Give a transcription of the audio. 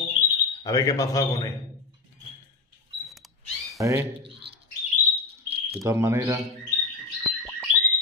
A ver qué ha pasado con él. ¿Eh? De todas maneras.